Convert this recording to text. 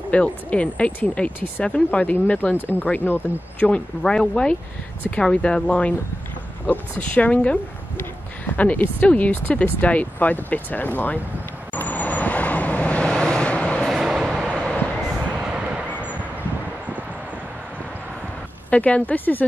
Built in 1887 by the Midland and Great Northern Joint Railway to carry their line up to Sheringham, and it is still used to this day by the Bitterne line. Again, this is a